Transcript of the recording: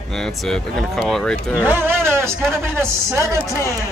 That's it. They're going to call it right there. Your winner is going to be the 17.